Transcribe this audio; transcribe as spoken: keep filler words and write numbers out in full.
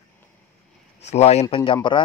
Selain penjamperan,